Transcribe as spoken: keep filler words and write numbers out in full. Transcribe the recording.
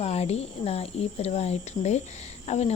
വാടി ഈ പരുവായിട്ടുണ്ട്. അപ്പോൾ.